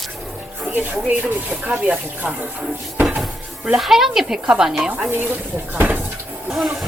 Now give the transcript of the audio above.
이게 조개 이름이 백합이야, 백합. 원래 하얀 게 백합 아니에요? 아니, 이것도 백합. 이거는.